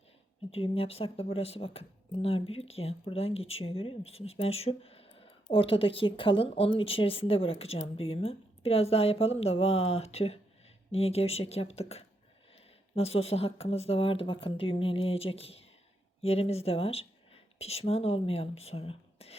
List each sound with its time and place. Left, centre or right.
0.5 s speech: left